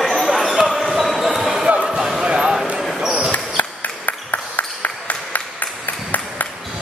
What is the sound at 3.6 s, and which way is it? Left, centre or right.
Ping, left.